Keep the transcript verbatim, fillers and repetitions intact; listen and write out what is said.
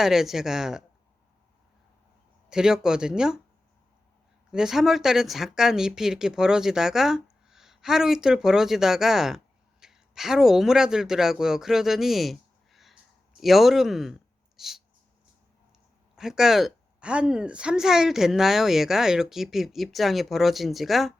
달에 제가 드렸거든요. 근데 삼월 달엔 잠깐 잎이 이렇게 벌어지다가 하루 이틀 벌어지다가 바로 오므라들더라고요. 그러더니 여름 그러니까 한 삼, 사 일 됐나요? 얘가 이렇게 잎이, 잎장이 벌어진 지가.